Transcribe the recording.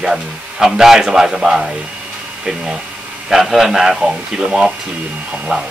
กันทำได้สบายๆ เป็นไง การพัฒนาของ Killer Mob ทีมของเรา